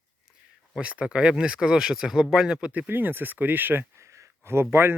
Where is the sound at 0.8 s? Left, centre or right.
Centre.